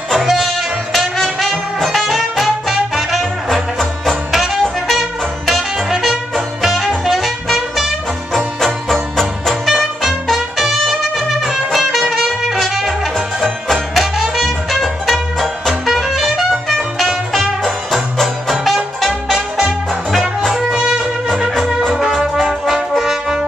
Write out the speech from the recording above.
(no speech)